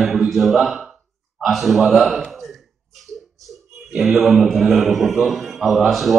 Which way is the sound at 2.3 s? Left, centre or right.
Centre.